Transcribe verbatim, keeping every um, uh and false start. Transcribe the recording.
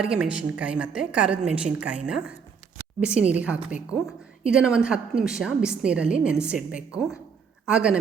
ಅಡುಗೆ ಮೆಣಸಿನ್ಕಾಯಿ ಮತ್ತು ಖಾರದ ಮೆಣಸಿನ್ಕಾಯಿನ ಬಿಸಿ ನೀರಿಗೆ ಹಾಕಬೇಕು. ಇದನ್ನು ಒಂದು ಹತ್ತು ನಿಮಿಷ ಬಿಸಿನೀರಲ್ಲಿ ನೆನೆಸಿಡಬೇಕು. ಆಗ.